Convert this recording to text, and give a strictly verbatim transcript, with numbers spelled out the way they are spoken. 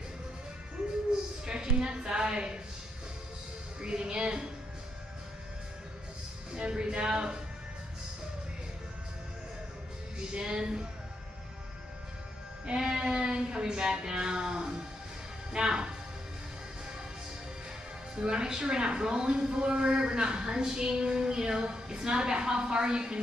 Ooh, stretching that side. Breathing in and breathe out. Breathe in and coming back down. Now, we wanna make sure we're not rolling forward, we're not hunching, you know, it's not about how far you can